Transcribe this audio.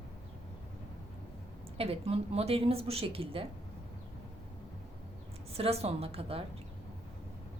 Evet, modelimiz bu şekilde. Sıra sonuna kadar.